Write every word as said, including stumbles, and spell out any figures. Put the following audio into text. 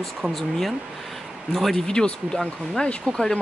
Konsumieren. Nur weil die Videos gut ankommen. Ne? Ich gucke halt immer.